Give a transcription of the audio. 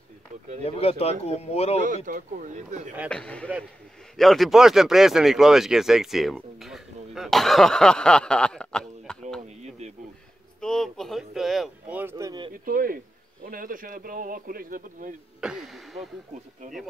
Jebi ga tako moralo biti. Tako ide. Jel ti pošten predstavnik lovačke sekcije? 100%, evo, pošten je. I to je. Ona je odošla da bravo ovako neće da brdo ne ide, ovako ukus se prema.